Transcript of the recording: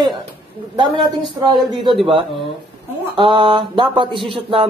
Dami nating struggle dito, di ba? Oo. Dapat isushoot namin.